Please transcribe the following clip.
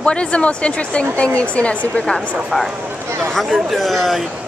What is the most interesting thing you've seen at Supercomm so far? The 100